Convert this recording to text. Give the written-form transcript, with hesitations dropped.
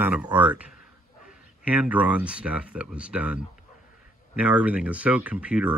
Amount of art, hand-drawn stuff that was done. Now everything is so computerized.